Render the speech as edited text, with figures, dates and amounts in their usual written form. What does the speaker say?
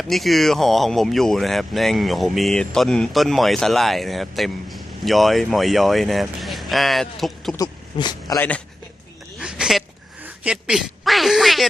นี่คือหอของผมอยู่นะครับแม่งโอ้โหมีต้นหมอยสลายนะครับ เต็มย้อยหมอยย้อยนะครับ ทุกทุกทุก อะไรนะ เห็ดปีเห็ด